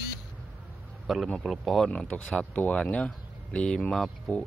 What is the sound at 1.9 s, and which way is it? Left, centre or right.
Speech, centre.